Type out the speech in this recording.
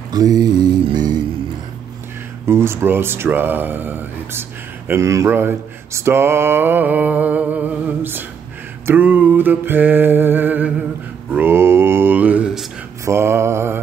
Gleaming, whose broad stripes and bright stars through the perilous fight.